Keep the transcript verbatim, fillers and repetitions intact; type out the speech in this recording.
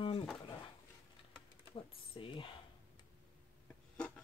I'm gonna, let's see.